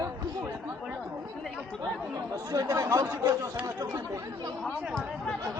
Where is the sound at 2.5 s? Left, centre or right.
Right.